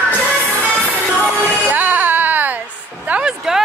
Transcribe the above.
Yes! That was good.